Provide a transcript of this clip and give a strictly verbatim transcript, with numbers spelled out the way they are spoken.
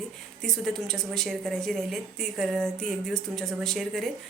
तीसुद्धा तुमच्यासोबत शेअर करायची राहिली, ती कर ती एक दिवस तुमच्यासोबत शेअर करेन.